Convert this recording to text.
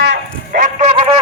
Madhya Pradesh.